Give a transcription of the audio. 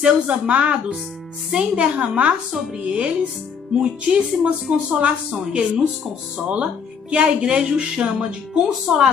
Seus amados, sem derramar sobre eles muitíssimas consolações. Que ele nos consola, que a igreja o chama de Consolador.